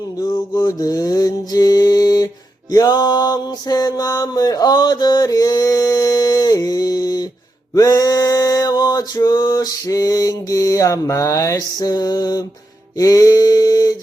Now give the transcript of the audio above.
누구든지 영생함을 얻으리. 외워주신 귀한 말씀.